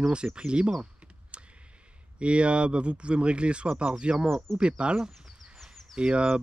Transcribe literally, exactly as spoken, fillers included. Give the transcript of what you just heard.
Sinon, c'est prix libre. Et euh, bah, vous pouvez me régler soit par virement ou PayPal. Et euh,